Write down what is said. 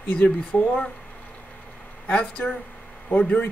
either before, after, or during.